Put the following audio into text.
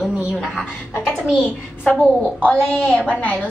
รุ่นนี้อยู่นะคะ แล้วก็จะมีสบู่โอเล่วันไหนรู้